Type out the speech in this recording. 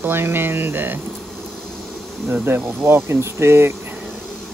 Blooming, the devil's walking stick.